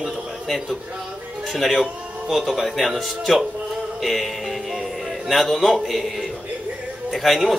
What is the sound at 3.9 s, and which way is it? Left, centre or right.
Music, centre.